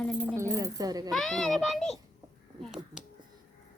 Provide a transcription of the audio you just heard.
നല്ല രസം അവരെ കിടത്തം.